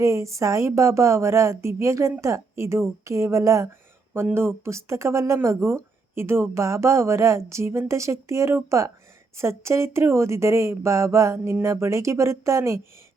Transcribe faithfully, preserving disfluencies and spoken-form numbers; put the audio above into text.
ಸಾಯಿಬಾಬಾ ಅವರ ದಿವ್ಯಗ್ರಂಥ. ಇದು ಕೇವಲ ಒಂದು ಪುಸ್ತಕವಲ್ಲ ಮಗು, ಇದು ಬಾಬಾ ಅವರ ಜೀವಂತ ಶಕ್ತಿಯ ರೂಪ. ಸಚ್ಚರಿತ್ರೆ ಓದಿದರೆ ಬಾಬಾ ನಿನ್ನ ಬಳಿಗೆ ಬರುತ್ತಾನೆ.